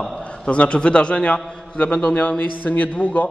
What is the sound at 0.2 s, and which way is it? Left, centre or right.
A man's voice, left.